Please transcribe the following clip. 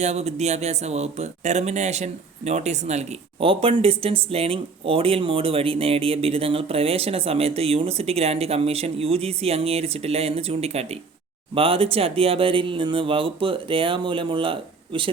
പഞ്ചാബ് വിദ്യാഭ്യാസ വകുപ്പ് termination notice നൽകി. Open distance learning ODL mode വഴി നേടിയ ബിരുദങ്ങൾ പ്രവേശന സമയത്ത് university grant commission UGC അംഗീകരിച്ചിട്ടില്ല എന്ന് ചൂണ്ടിക്കാട്ടി. ബാധിച്ച അധ്യാപകരിൽ നിന്ന് വകുപ്പ് രേഖാമൂലമുള്ള.